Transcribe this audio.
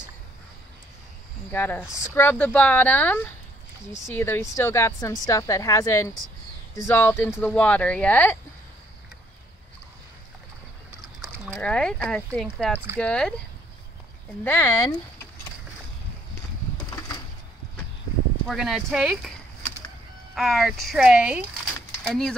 You got to scrub the bottom. You see that we still got some stuff that hasn't dissolved into the water yet. All right, I think that's good. And then we're going to take our tray, and these